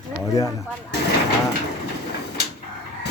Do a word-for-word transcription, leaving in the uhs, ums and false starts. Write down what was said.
Oh, diyan na. Ah.